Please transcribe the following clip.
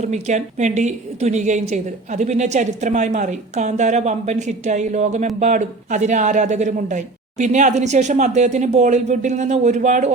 നിർമ്മിക്കാൻ വേണ്ടി തുനിയുകയും ചെയ്ത്. അത് പിന്നെ ചരിത്രമായി മാറി. കാന്താര വമ്പൻ ഹിറ്റായി, ലോകമെമ്പാടും അതിന് ആരാധകരുമുണ്ടായി. പിന്നെ അതിനുശേഷം അദ്ദേഹത്തിന് ബോളിവുഡിൽ നിന്ന് ഒരുപാട്